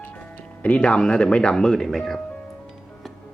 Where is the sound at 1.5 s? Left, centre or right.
Centre.